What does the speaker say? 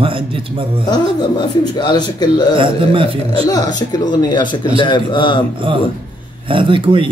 عدة مرات. هذا ما في مشكلة، على شكل هذا ما في مشكلة. لا، على شكل أغنية، على شكل لعب. هذا كويس.